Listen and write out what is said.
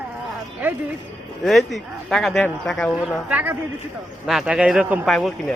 এই দিক। এই ঠিক, টাকা দেন, টাকা হবো না। টাকা দিয়ে দিচ্ছি তো। না, টাকা এরকম পাইবো কিনা।